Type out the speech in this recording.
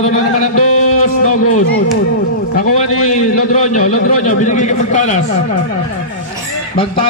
Na naman ang dos, no good. Nakuha ni Lodronio. Lodronio, binigay kay Magtalas. Magtalas.